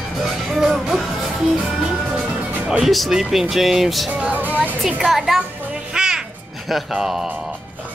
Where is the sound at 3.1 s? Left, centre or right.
Centre.